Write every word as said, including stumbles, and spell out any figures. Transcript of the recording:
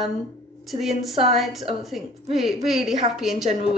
to the inside. I think really, really happy in general.